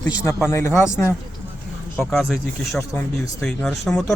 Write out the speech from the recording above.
Оптична панель гасне. Показує тільки, що автомобіль стоїть на ручному.